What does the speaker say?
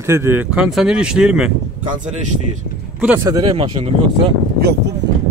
Tedi. Kondisioner işləyirmi? Kondisioner işləyir. Bu da sədərək maşındır yoxsa? Yox, bu.